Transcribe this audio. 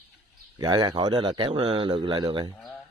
Gỡ ra khỏi đó là kéo nó được lại được rồi.